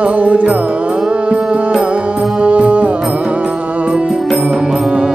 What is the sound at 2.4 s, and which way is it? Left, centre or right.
Music, right.